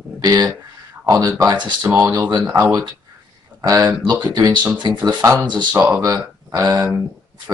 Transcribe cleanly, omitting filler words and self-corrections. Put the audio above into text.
be honoured by a testimonial, then I would look at doing something for the fans as sort of a